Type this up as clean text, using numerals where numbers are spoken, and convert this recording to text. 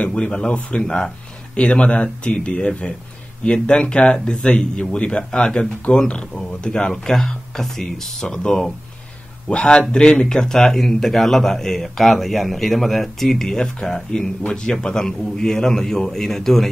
Weliba laba furin ah ciidamada TDF iyo dhanka Dhisay iyo weliba aaga Gondar oo dagaalka kasii socdo. Waxaad dareemi kartaa in dagaalada ay qaadayaan ciidamada TDF-ka in wejiyo badan uu yeelanayo ayna doonay.